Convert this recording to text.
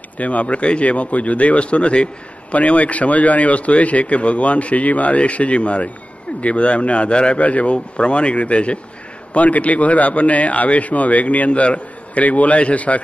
તેમ આપણે કહીએ છીએ એમાં કોઈ જુદી વસ્તુ નથી, પણ એમાં એક સમજવાની વસ્તુ એ છે કે ભગવાન શ્રીજી મહારાજ, એક શ્રીજી મહારાજ જે બધા એમને આધાર આપ્યા છે બહુ પ્રમાણિક રીતે છે, પણ કેટલીક વખત આપણને આવેશમાં વેગની અંદર કેટલીક બોલાય છે.